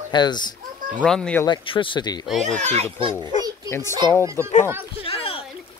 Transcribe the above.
Has run the electricity over to the pool, installed the pump.